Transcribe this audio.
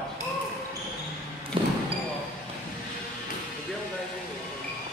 你不用担心我会。